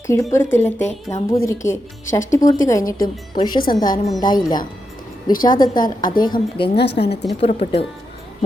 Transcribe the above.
കിഴുപ്പുറത്തില്ലത്തെ നമ്പൂതിരിക്ക് ഷഷ്ടിപൂർത്തി കഴിഞ്ഞിട്ടും പുരുഷസന്താനമുണ്ടായില്ല. വിഷാദത്താൽ അദ്ദേഹം ഗംഗാസ്നാനത്തിന് പുറപ്പെട്ടു.